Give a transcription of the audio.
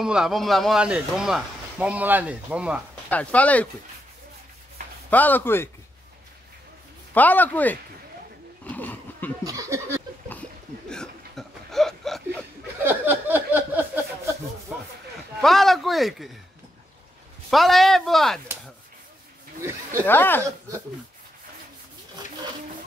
Vamos lá, vamos lá, vamos lá nele, vamos lá. Vamos lá nele, vamos lá. Fala aí, Quick. Fala, Quick. Fala, Quick. Fala, Quick. Fala aí, brother. Ah?